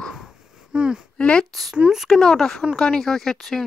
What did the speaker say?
Letztens, genau, davon kann ich euch erzählen.